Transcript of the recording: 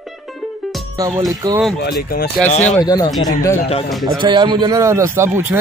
अस्सलाम। वालेकुम। कैसे हैं भाईजान आप? ठीक ठाक? अच्छा यार, मुझे ना रास्ता पूछना।